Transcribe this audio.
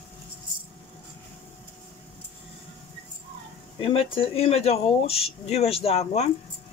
Uma de arroz, duas de água.